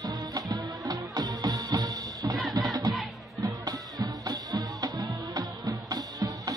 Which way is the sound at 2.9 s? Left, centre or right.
Centre.